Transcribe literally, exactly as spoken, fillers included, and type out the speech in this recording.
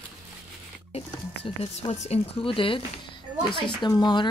So that's what's included. This is the motor.